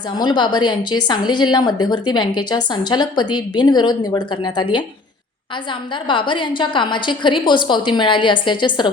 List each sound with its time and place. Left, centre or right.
0.2 s a woman's voice: centre
6.1 s a woman's voice: centre